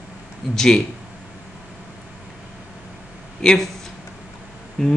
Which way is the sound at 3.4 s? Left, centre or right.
Centre.